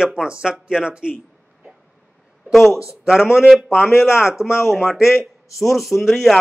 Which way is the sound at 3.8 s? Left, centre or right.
Centre.